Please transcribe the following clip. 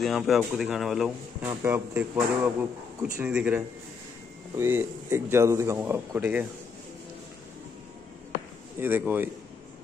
यहाँ पे आपको दिखाने वाला हूँ। यहाँ पे आप देख पा रहे हो, आपको कुछ नहीं दिख रहा है। अभी एक जादू दिखाऊंगा आपको, ठीक है। ये देखो भाई।